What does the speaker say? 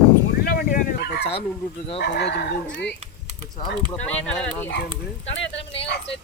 இப்போ சாமி கும்பிட்டுட்டு இருக்கோம். பொங்க வச்சு முடிஞ்சுச்சு. இப்போ சாமி கும்பிட போகிறாங்க எல்லாரும் சேர்ந்து.